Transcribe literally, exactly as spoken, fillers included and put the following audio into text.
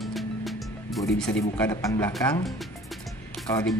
Bodi bisa dibuka depan belakang. Kalau di